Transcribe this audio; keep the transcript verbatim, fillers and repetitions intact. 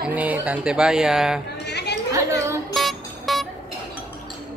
Ini Tante Baya. Halo.